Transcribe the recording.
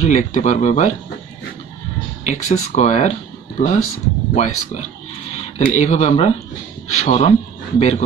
লিখতে পারবো এবার X square plus Y square. তাহলে এইভাবে আমরা সরণ বের।